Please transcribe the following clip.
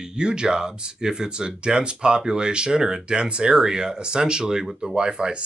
UJobs, if it's a dense population or a dense area, essentially with the Wi-Fi